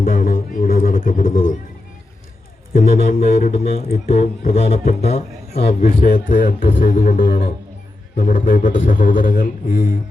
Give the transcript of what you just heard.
ഇവിടെ നടക്കപ്പെടുന്നത്. ഇന്ന് നാം നേരിടുന്ന ഏറ്റവും പ്രധാനപ്പെട്ട ആ വിഷയത്തെ അഡ്രസ് ചെയ്തുകൊണ്ട് വേണം നമ്മുടെ പ്രിയപ്പെട്ട സഹോദരങ്ങൾ ഈ